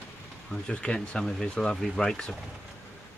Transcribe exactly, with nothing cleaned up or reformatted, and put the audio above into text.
I'm just getting some of his lovely rakes of.